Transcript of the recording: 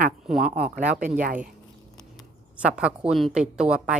หักหัวออกแล้วเป็นใย สรรพคุณติดตัวไป